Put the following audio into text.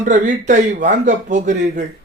வீட்டை வாங்கப் போகிறீர்கள்.